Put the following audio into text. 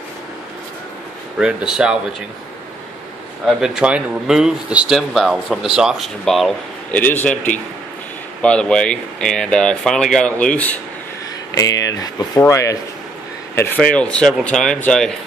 We're into salvaging. I've been trying to remove the stem valve from this oxygen bottle. It is empty, by the way, and I finally got it loose. And before I had failed several times, I